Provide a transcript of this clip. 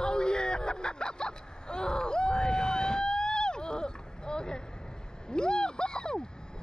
Oh yeah! Oh my god! Oh, okay. Woohoo!